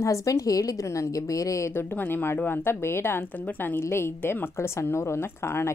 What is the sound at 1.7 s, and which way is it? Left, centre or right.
A woman's voice, left.